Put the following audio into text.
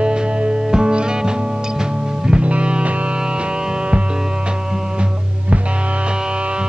(no speech)